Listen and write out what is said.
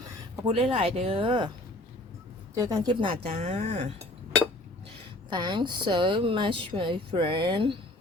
ขอบคุณหลายๆเด้อ เจอกันคลิปหน้าจ้า Thanks so much, my friend.